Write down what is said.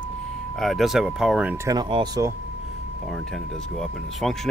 It does have a power antenna also. Power antenna does go up and is functioning.